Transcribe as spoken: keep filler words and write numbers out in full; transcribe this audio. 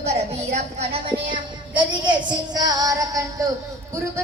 ಕುರುಬರ ವೀರಪ್ಪನ ಮನೆಯ ಗದಿಗೆ ಸಿಂಗಾರ ಕಂಡು ಕುರುಬ.